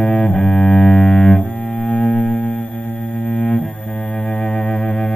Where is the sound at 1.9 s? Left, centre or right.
Left.